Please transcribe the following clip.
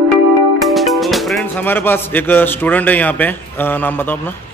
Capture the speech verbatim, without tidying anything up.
तो फ्रेंड्स, हमारे पास एक स्टूडेंट है यहाँ पे, आ, नाम बताओ अपना।